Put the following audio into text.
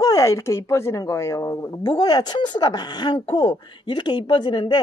묵어야 이렇게 이뻐지는 거예요. 묵어야 층수가 많고 이렇게 이뻐지는데.